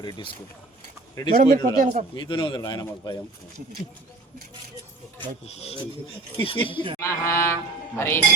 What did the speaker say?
రెడ్డిస్కు మీతోనే ఉంది నాయన, మాకు భయం. హరి.